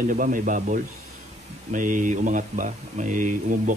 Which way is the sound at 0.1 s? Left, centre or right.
Right.